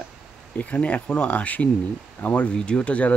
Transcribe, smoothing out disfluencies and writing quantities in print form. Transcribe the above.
এখানে এখনও আসেননি, আমার ভিডিওটা যারা